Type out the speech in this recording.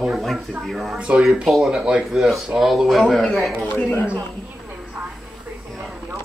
Whole length of your arm. So you're pulling it like this all the way back. You are kidding me. Yeah.